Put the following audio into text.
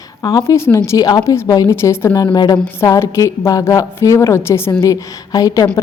Office నుంచి office బాయ్ని చేస్తున్నాను madam. సార్కి బాగా ఫీవర్ వచ్చేసింది, హై.